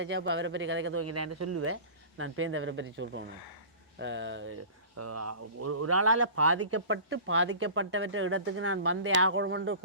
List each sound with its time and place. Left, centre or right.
0.0 s speech: right